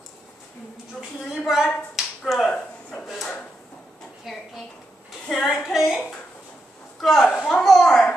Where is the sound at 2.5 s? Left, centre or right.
Centre.